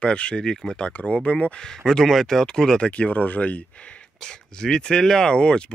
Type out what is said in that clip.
Перший рік ми так робимо. Ви думаєте, откуда такі врожаї? Звідсіля, ось.